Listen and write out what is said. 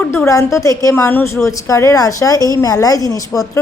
দূরান্ত থেকে মানুষ রোজগারের আশায় এই মেলায় জিনিসপত্র।